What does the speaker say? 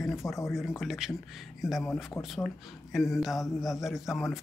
24-hour urine collection in the amount of cortisol, and the other is the amount of